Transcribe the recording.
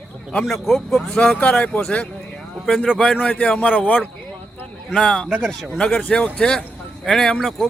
અમને ખૂબ ખૂબ સહકાર આપ્યો છે. ઉપેન્દ્રભાઈનો તે અમારા વોર્ડના નગરસેવક છે, એણે અમને ખૂબ.